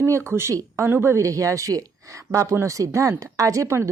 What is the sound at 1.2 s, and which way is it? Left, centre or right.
A woman's voice, right.